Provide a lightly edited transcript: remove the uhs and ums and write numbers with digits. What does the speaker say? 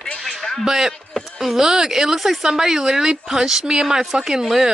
But look, it looks like somebody literally punched me in my fucking lip.